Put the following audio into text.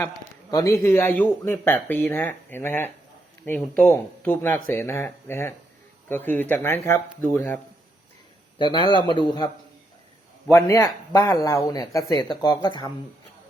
ตอนนี้คืออายุนี่8 ปีนะฮะ เห็นไหมฮะ นี่คุณโต้งทูบนาคเสนนะฮะนะฮะ ก็คือจากนั้นครับดูนะครับ จากนั้นเรามาดูครับ วันเนี้ยบ้านเราเนี่ยเกษตรกรก็ทำ